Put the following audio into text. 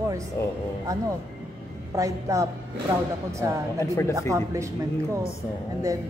Course, ano, proud ako sa naging And for the accomplishment ko. Philippines, oo. And then,